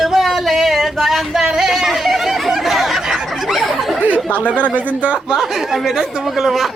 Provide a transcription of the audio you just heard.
বলে গয়ান্দারে। ভালো করে কইছেন তো বা, আমি এটাই তোমাকে।